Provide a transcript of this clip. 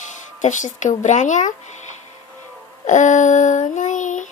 Te wszystkie ubrania. No i.